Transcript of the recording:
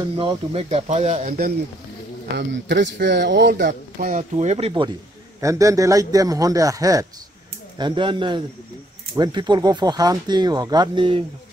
Know how to make the fire and then transfer all the fire to everybody. And then they light them on their heads. And then when people go for hunting or gardening,